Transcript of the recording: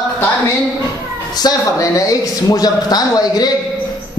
قطعا من صفر، لأن x موجب قطعا و y.